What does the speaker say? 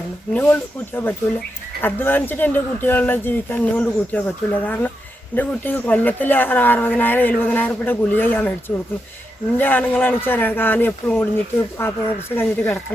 എന്നെ കൊണ്ട് കൂട്ടിയാൽ പറ്റില്ല. അധ്വാനിച്ചിട്ട് എൻ്റെ കുട്ടികളെ ജീവിക്കാൻ എന്നെ കൊണ്ട് കൂട്ടിയാൽ പറ്റില്ല. കാരണം എൻ്റെ കുട്ടിക്ക് കൊല്ലത്തിൽ 60,000 70,000 രൂപയുടെ ഗുളിക ഞാൻ മേടിച്ചു കൊടുക്കുന്നു. എൻ്റെ ആണുങ്ങളാണെന്ന് വെച്ചാൽ കാല് എപ്പോഴും ഒടിഞ്ഞിട്ട് ആ ഓപ്പറേഷൻ കഴിഞ്ഞിട്ട് കിടക്കണം.